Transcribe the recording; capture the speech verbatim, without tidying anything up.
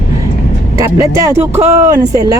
กลับแล้วจ้าทุกคนเสร็จแล้ว